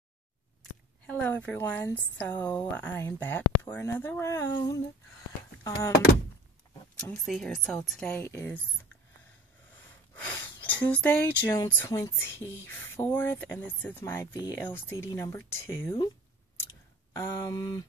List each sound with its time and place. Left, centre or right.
1.0 s speech: centre
7.0 s speech: centre
10.1 s speech: centre
17.1 s speech: centre